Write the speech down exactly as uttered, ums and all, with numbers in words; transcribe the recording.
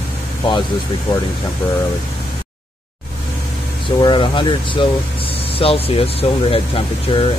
Pause this recording temporarily. So we're at a hundred Celsius cylinder head temperature.